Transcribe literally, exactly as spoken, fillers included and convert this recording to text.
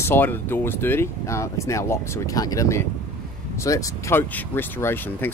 Side of the door is dirty. Uh, it's now locked, so we can't get in there. So that's Coach Restoration. Thanks.